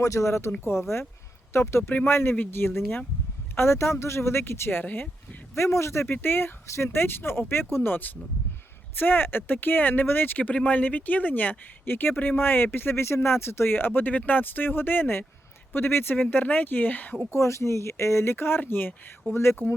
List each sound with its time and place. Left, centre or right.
0.0 s speech: left
2.0 s speech: left
4.8 s speech: left
5.5 s speech: left
7.9 s speech: left
10.5 s speech: left
16.3 s speech: left
17.3 s speech: left
18.3 s speech: left
19.3 s speech: left